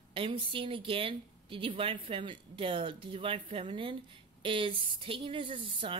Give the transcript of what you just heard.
I'm seeing again the divine feminine is taking this as a sign.